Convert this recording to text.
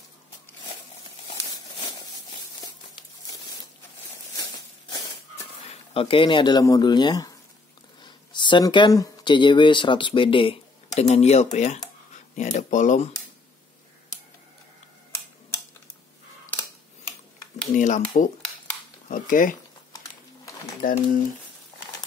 Oke, ini adalah modulnya Sanken CJB 100BD dengan Yelp ya. Ini ada polom. Ini lampu. Oke. Dan